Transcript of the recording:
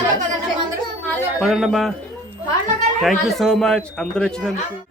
పదండమ్మా. Thank you so much అందరూ వచ్చినందుకు.